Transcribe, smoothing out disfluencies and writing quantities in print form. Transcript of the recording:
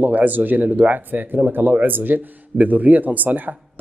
الله عز وجل لدعائك فيكرمك الله عز وجل بذرية صالحة.